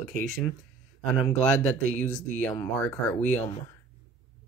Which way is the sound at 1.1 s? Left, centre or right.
Centre.